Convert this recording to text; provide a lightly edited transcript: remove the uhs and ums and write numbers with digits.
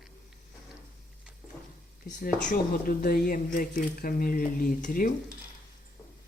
Після чого додаємо декілька мілілітрів.